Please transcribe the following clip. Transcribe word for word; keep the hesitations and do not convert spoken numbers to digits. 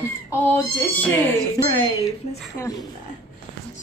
Oh, did she? Brave. Let's put you in there.